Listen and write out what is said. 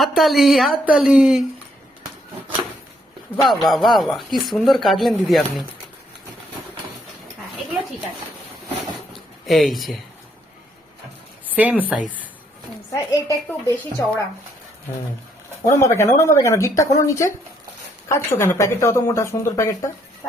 হাততালি হাততালি। বাহ বাহ বাহ বাহ, কি সুন্দর কাটলেন দিদি আপনি। হ্যাঁ, এগুলো ঠিক আছে। এই যে same size. Sir, এটা একটু বেশি চওড়া। ওরম ভাবে কেন, ওরম ভাবে কেন? গিটটা খোলো নিচে, কাটছো কেন প্যাকেটটা? অত মোটা সুন্দর প্যাকেটটা।